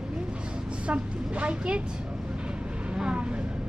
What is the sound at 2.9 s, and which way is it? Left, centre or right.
Vehicle, centre.